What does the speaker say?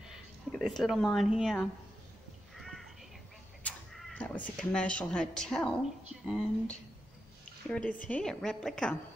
Look at this little mine here. That was a commercial hotel, and here it is here, replica.